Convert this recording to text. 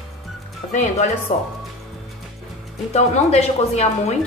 Tá vendo? Olha só. Então, não deixa cozinhar muito.